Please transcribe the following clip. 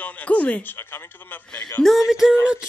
Come? No, mettono lo